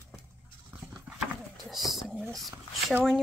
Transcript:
I'm just showing you.